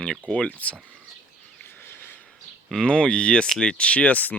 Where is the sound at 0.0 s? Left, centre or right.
Centre.